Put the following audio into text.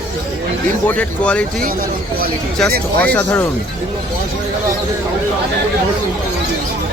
Imported quality, just অসাধারণ।